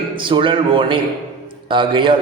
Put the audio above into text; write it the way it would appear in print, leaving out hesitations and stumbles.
சுழல்வோனே. ஆகையால்.